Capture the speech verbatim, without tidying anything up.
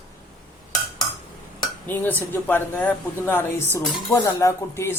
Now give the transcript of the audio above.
நீங்கள் செஞ்சு பாருங்கள். புதினா ரைஸ் ரொம்ப நல்லாயிருக்கும் டேஸ்ட்.